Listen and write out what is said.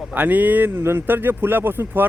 आणि नंतर जे फुलापासून फवारणी.